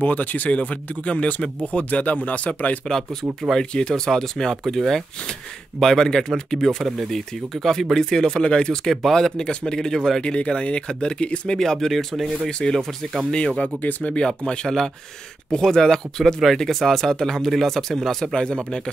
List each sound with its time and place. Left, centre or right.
0.0 s speech: left
0.5 s speech: left
2.8 s speech: centre
10.2 s speech: left
11.5 s speech: centre
12.4 s speech: left
13.6 s speech: left
14.1 s speech: left
18.3 s speech: left